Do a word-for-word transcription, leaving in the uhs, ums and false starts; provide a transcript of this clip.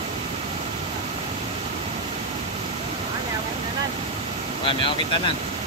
Wah, may kita na.